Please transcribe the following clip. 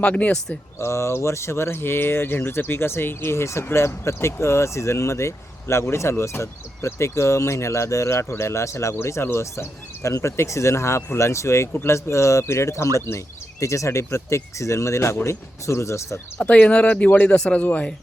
मागणी असते? वर्षभर हे झेंडूचं पीक असं आहे की हे सगळ्या प्रत्येक सीझनमध्ये लागवडी चालू असतात. प्रत्येक महिन्याला, दर आठवड्याला अशा लागवडी चालू असतात, कारण प्रत्येक सीझन हा फुलांशिवाय कुठलाच पिरियड थांबत नाही. त्याच्यासाठी प्रत्येक सीझनमध्ये लागवडी सुरूच असतात. आता येणारा दिवाळी दसरा जो आहे.